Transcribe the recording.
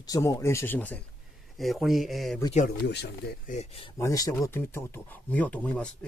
一度も練習しません。ここに、VTR を用意したので、真似して踊ってみようと思います。